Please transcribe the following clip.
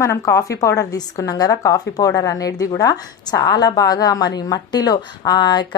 మనం coffee powder తీసుకున్నాం కదా, కాఫీ పౌడర్ అనేది కూడా చాలా బాగా మరి మట్టిలో ఆ యొక్క